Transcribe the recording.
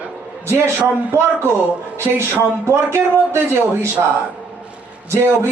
যে সম্পর্ক, সেই সম্পর্কের মধ্যে যে অভিসার, যে।